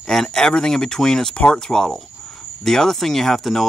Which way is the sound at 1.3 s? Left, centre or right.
Centre.